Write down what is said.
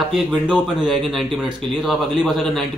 आपकी एक window open हो जाएगी 90 मिनट्स के लिए, तो आप अगली बस अगर 90